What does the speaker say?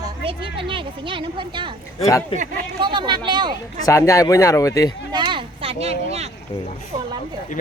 เวทีเพิ่นย้ายก็สิย้ายน้ำเพิ่นจ้า สัตว์ เพราะว่ามักแล้ว สารใหญ่บ่ยากหรอกว่าติ จ้าสารย้ายบ่ยาก เออ